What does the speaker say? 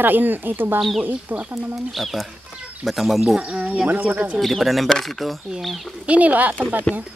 Taruhin itu bambu itu apa namanya? Apa? Batang bambu. Yang kecil-kecil. Jadi pada nempel situ. Iya. Ini loh tempatnya.